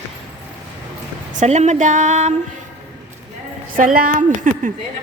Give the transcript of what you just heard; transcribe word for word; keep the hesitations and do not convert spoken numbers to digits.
Salam, madam. Salam.